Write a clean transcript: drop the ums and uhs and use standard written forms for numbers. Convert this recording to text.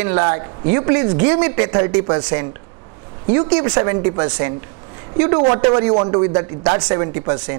Lakh, you please give me 30%, you keep 70%, you do whatever you want to with that 70%.